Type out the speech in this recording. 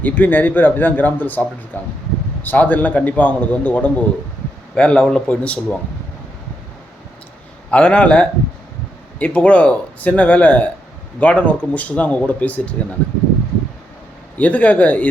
இப்பயும் நிறைய பேர் அப்படி தான் கிராமத்தில் சாப்பிட்டுட்டு இருக்காங்க. சாதம் இல்லைன்னா கண்டிப்பாக அவங்களுக்கு வந்து உடம்பு வேறு லெவலில் போயிடுன்னு சொல்லுவாங்க. அதனால் இப்போ கூட சின்ன வேலை கார்டன் ஒர்க்கு முடிச்சுட்டு தான் அவங்க கூட பேசிகிட்டு இருக்கேன் நான். எதுக்காக?